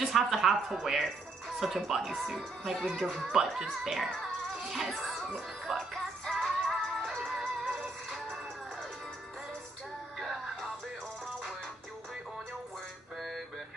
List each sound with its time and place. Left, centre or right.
0.0 s speech: centre
4.6 s music: centre
7.6 s music: centre
10.1 s music: centre